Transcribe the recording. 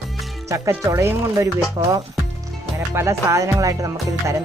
ചക്കച്ചുളയും കൊണ്ടൊരു വിഭവം, അങ്ങനെ പല സാധനങ്ങളായിട്ട് നമുക്കിത് തരം.